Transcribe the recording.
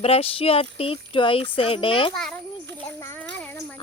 Brush your teeth twice a day. പറഞ്ഞിട്ടില്ല, നാലെണ്ണം.